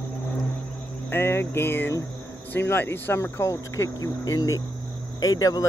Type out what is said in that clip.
Again. Seems like these summer colds kick you in the A-double.